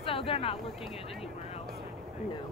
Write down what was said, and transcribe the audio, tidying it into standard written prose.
So they're not looking at anywhere else or anything? No.